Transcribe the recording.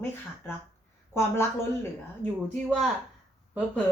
ไม่ขาดรัก ความรักล้นเหลืออยู่ที่ว่าเผลอ